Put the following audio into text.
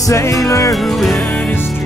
Sailor who in his